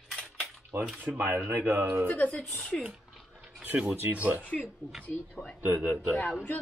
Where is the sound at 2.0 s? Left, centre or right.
Left.